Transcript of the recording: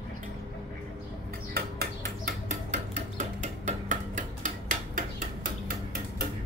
(no speech)